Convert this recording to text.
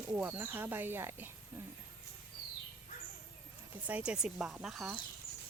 อวบนะคะ ใบใหญ่ เป็นไซส์70 บาทนะคะ